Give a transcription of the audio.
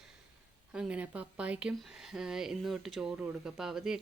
അങ്ങനെ പപ്പായ്ക്കും ഇന്ന് തൊട്ട് ചോറ് കൊടുക്കും. അപ്പോൾ അവധി.